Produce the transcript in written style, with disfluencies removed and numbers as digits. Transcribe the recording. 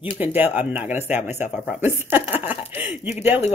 You can I'm not going to stab myself, I promise. You can definitely